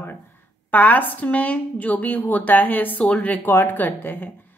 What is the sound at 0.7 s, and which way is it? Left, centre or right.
A woman's voice, left.